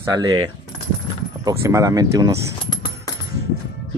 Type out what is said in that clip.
Sale aproximadamente unos